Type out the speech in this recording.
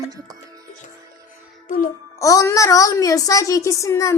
Bunu. Onlar olmuyor. Sadece ikisinden.